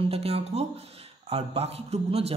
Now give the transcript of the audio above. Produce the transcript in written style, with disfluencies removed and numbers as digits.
আঁকো, আর বাকি গ্রুপগুলো।